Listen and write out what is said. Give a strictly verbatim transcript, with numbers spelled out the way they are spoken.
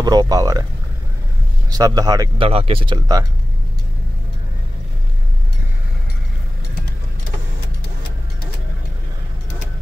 Raw power है, सब दहाड़े धड़ाके से चलता है।